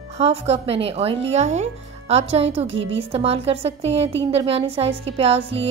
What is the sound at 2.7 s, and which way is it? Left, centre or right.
Speech, right.